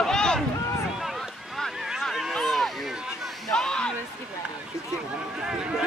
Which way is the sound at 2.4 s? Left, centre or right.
Centre.